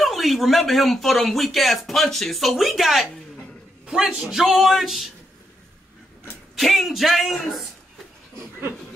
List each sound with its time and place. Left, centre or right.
0.0 s speech: centre
3.8 s a man's voice: centre
6.5 s speech: centre